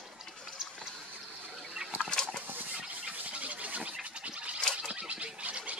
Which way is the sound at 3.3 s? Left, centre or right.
Right.